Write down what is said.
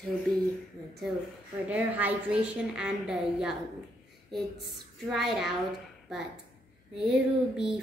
For their hydration and the young. It's dried out, but it'll be.